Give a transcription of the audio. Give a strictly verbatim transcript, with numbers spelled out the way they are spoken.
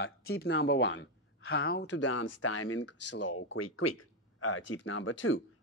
Uh, tip number one, how to dance timing slow, quick, quick. Uh, tip number two,